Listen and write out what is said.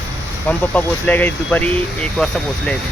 Mummy papa पोचले काही दुपारी 1 वाजता पोचले आहेत.